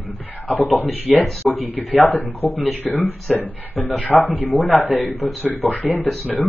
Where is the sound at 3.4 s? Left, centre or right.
Left.